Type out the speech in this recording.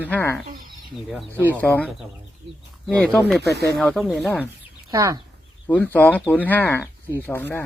5 เดี๋ยว 42 นี่ส้มนี่ไปแต่งเอาส้มนี่นะ ค่ะ 02 05 42ได้